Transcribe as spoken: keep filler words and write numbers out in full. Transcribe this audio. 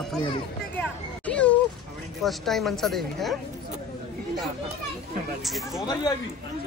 अपनी अभी first time Mansa Devi है।